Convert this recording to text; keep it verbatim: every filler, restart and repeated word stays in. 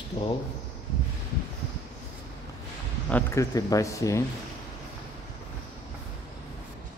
Стол. Открытый бассейн.